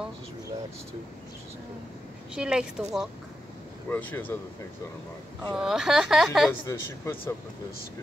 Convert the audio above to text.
She's relaxed too. She's good. She likes to walk. Well, she has other things on her mind. Oh. She does this. She puts up with this.